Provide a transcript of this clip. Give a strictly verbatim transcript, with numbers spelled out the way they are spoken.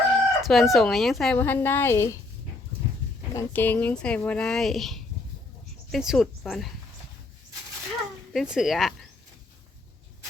ส่วนส่งอะยังใส่บ่ทันได้ กางเกงยังใส่บ่ได้ เป็นสุดก่อน เป็นเสือ